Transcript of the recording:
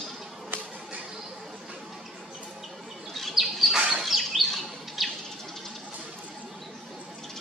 (no speech)